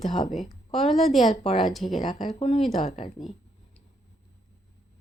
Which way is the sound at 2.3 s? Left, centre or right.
Left.